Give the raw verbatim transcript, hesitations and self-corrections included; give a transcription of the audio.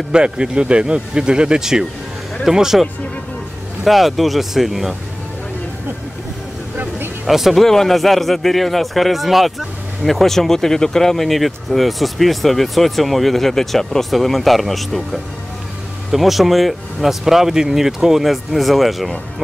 Фідбек від людей, ну, від глядачів. Тому що так, дуже сильно. Особливо Назар Задерій у нас харизмат. Не хочемо бути відокремлені від е, суспільства, від соціуму, від глядача. Просто елементарна штука. Тому що ми насправді ні від кого не, не залежимо.